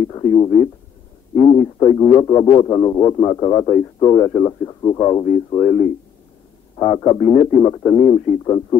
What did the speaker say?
חיובית, עם הסתייגויות רבות הנובעות מהכרת ההיסטוריה של הסכסוך הערבי-ישראלי. הקבינטים הקטנים שהתכנסו